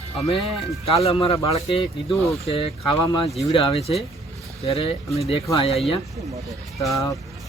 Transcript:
અમે કાલ અમારા બાળકે કીધું કે ખાવામાં જીવડા આવે છે, ત્યારે અમે દેખવા આવ્યા અહીંયા તો.